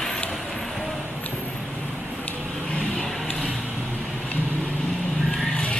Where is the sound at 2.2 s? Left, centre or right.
Left.